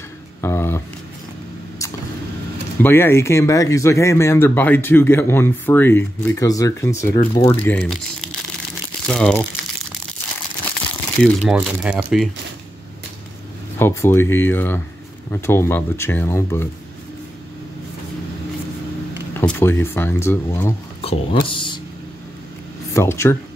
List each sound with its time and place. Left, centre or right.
0.4 s speech: centre
2.8 s speech: centre
11.2 s speech: centre
13.7 s speech: centre
19.3 s speech: centre
21.0 s a sound: left
22.9 s speech: centre